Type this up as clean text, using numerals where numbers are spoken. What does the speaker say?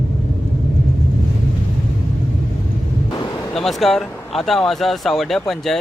नमस्कार, आतां हांव आसा सावड्ड्या पंचायत.